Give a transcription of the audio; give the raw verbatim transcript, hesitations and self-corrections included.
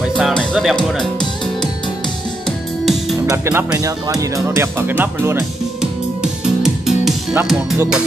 Quay xa này rất đẹp luôn này. Em đặt cái nắp này nhá, các bác nhìn nó đẹp cả cái nắp này luôn này. Nắp còn còn.